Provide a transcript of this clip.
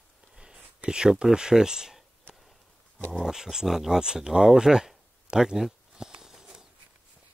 Еще плюс 6. Вот, 16, 22 уже. Так, нет?